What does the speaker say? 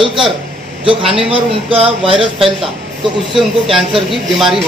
कर जो खाने में उनका वायरस फैलता तो उससे उनको कैंसर की बीमारी।